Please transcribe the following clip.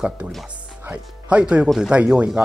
使っております。はい。はい、ということで第4位が